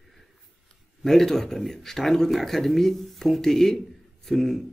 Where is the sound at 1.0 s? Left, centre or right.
Centre.